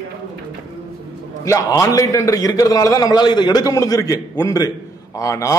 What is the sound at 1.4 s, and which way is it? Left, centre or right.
A man's voice, centre.